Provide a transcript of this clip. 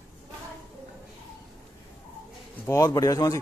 बहुत बढ़िया शिवांशी।